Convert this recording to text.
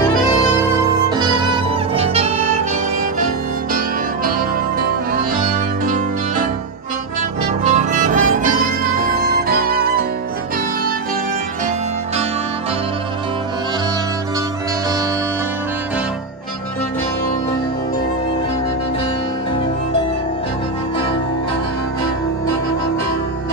(no speech)